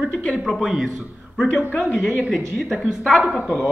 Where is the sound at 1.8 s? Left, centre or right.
Centre.